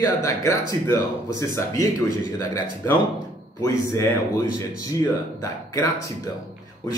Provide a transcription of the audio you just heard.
Da gratidão. Você sabia que hoje é dia da gratidão? Pois é, hoje é dia da gratidão. Hoje